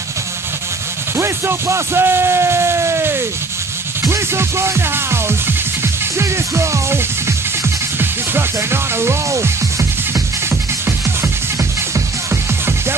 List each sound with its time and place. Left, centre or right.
1.1 s a sound: right
4.1 s music: right
9.0 s music: right